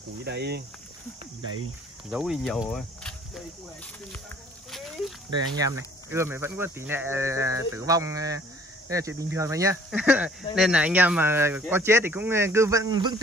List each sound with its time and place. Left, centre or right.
0.2 s speech: right
2.0 s speech: centre
4.6 s a sound: centre
5.6 s speech: centre